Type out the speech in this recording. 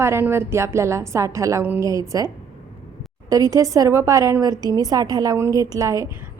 पाऱ्यांवरती आपल्याला साठा लावून घ्यायचा आहे. तर इथे सर्व पाऱ्यांवरती मी साठा लावून घेतला आहे.